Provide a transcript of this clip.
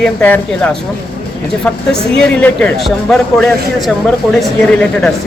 तयार केला असून, म्हणजे फक्त CA related 100 कोडे असतील, 100 कोडे CA related असतील.